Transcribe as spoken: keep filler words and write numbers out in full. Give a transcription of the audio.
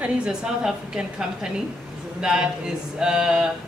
Is a South African company that is uh,